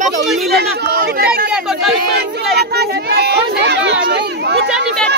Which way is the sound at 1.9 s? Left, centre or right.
Right.